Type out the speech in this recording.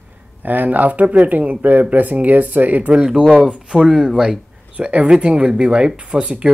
And after pressing yes, it will do a full wipe. So everything will be wiped for security.